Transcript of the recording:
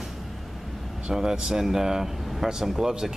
So that's in, got some gloves that